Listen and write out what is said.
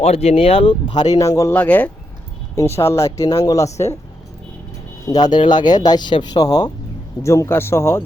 Original ভারী নাঙ্গল লাগে, ইনশাআল্লাহ একটি নাঙ্গল আছে যাদের লাগে, ডাইস শেপ সহ, ঝুমকা সহ।